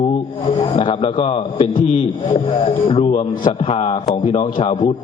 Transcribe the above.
นะครับ แล้วก็เป็นที่ รวมศรัทธาของพี่น้องชาวพุทธ